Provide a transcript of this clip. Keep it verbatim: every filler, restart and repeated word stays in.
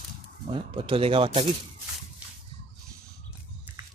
Bueno, pues esto llegaba hasta aquí.